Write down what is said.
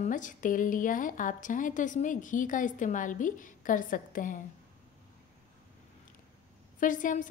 चम्मच तेल लिया है। आप चाहें तो इसमें घी का इस्तेमाल भी कर सकते हैं। फिर से हम